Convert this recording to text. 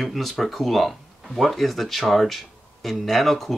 Newtons per coulomb. What is the charge in nanocoulombs?